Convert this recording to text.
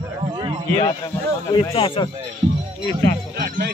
इसकी यात्रा।